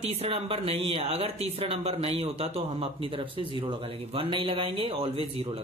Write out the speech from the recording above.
तीसरा नंबर नहीं है, अगर तीसरा नंबर नहीं होता तो हम अपनी तरफ से 0 लगा लेंगे, 1 नहीं लगाएंगे, ऑलवेज 0 लगा।